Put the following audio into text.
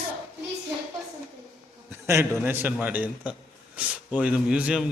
Please help us ಅಂತ. Donation ಮಾಡಿ ಅಂತ. ಓ, ಇದು ಮ್ಯೂಸಿಯಂ.